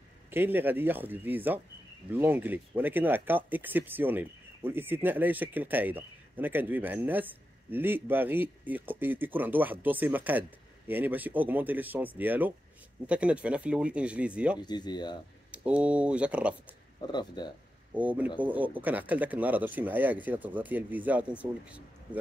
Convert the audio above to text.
كاين اللي غادي ياخذ الفيزا ب l'anglais، ولكن راه cas exceptionnel، والاستثناء لا يشكل قاعدة. أنا كندوي مع الناس اللي باغي يكون عنده واحد ال dossier مقاد، يعني باش augmenter les chances ديالو. انت كنا دفعنا في الأول الإنجليزية. الإنجليزية. وجاك الرفض. الرفض. وكنعقل ذاك النهار هضرتي معايا، قلتي لي ترفضات لي الفيزا، تنسولك.